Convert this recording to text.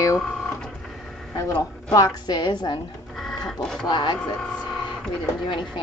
Our little boxes and a couple flags. We didn't do any